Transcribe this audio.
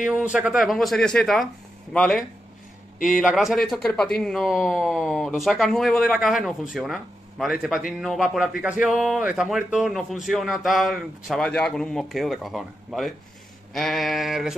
Un sacata de Bongo Serie Z, ¿vale? Y la gracia de esto es que el patín no lo sacas nuevo de la caja y no funciona, ¿vale? Este patín no va por aplicación, está muerto, no funciona, tal, chaval ya con un mosqueo de cojones, ¿vale?